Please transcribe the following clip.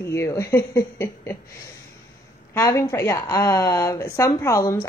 You. Some problems.